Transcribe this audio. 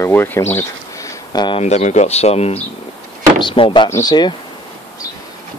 We're working with. Then we've got some small battens here.